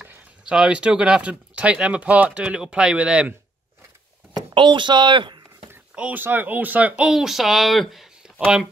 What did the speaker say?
So we're still going to have to take them apart, do a little play with them. Also, I'm